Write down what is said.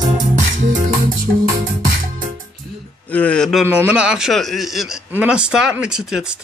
Take control. Yeah, you done know. Mi nuh actually, mi nuh start mix it yet.